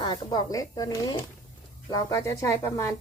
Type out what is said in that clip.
ฝากระบอกเล็กตัวนี้ เราก็จะใช้ประมาณ